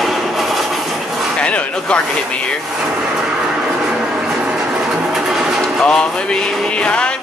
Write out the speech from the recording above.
I know it. No car can hit me here. Oh, maybe I